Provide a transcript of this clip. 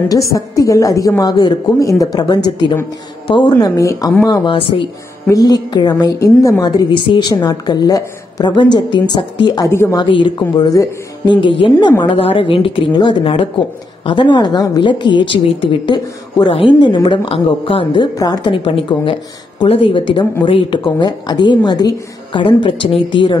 அன்று சக்திகள் அதிகமாக இருக்கும் இந்த பிரபஞ்சத்திலும். பௌர்ணமி, அமாவாசை, வெள்ளிக்கிழமை இந்த மாதிரி விசேஷ நாட்கள்ல பிரபஞ்சத்தின் சக்தி அதிகமாக இருக்கும் பொழுது நீங்க என்ன மனதார வேண்டிக்கிறீங்களோ அது நடக்கும். அதனாலதான் விளக்கு ஏற்றி வைத்து விட்டு ஒரு 5 நிமிடம் அங்க உட்கார்ந்து பிரார்த்தனை பண்ணிக்கோங்க. குலதெய்வத்திடம் முறையிட்டுக்கோங்க. அதே மாதிரி கடன் பிரச்சனை தீரணும்.